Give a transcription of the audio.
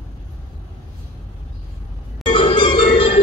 (no speech)